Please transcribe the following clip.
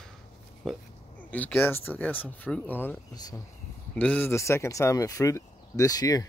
But these guys still got some fruit on it. So this is the second time it fruited this year.